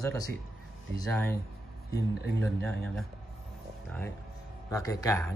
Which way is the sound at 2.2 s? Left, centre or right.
Right.